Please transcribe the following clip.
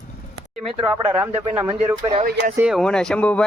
મિત્રો, આપણા રામદેવપીરના મંદિર ઉપર આવી ગયા છીએ, હું અને શંભુભાઈ.